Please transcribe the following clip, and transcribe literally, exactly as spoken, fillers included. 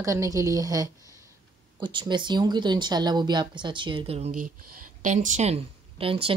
करने के लिए है। कुछ मैं सीऊँगी तो इंशाल्लाह वो भी आपके साथ शेयर करूँगी। Tension tension.